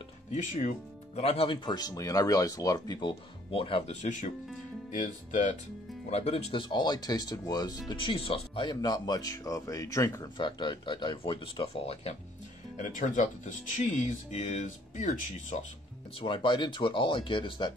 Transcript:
The issue that I'm having personally, and I realize a lot of people won't have this issue, is that when I bit into this, all I tasted was the cheese sauce. I am not much of a drinker. In fact, I avoid this stuff all I can. And it turns out that this cheese is beer cheese sauce. And so when I bite into it, all I get is that